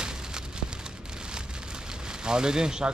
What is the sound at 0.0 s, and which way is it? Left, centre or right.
Rain on surface, centre.